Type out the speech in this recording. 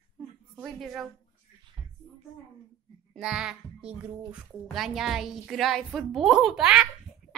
Выбежал. На игрушку, гоняй, играй в футбол, да?